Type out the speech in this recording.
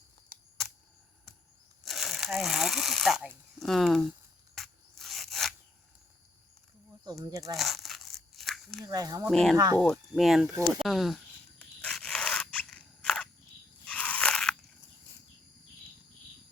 ไข่เฮาคือสิตาย ผู้สมจากไร จากไรเฮามา แม่นโพด แม่นโพด